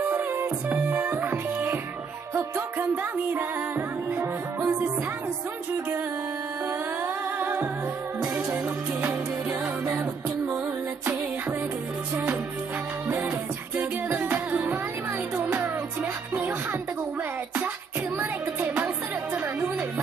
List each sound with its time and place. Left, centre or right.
0.0 s music: right
3.0 s music: right
7.3 s music: right
9.0 s music: right
13.7 s music: right
18.2 s music: right